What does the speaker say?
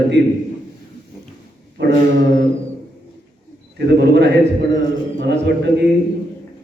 जातील, पण ते तर बरोबर आहेच, पण मला असं वाटतं की.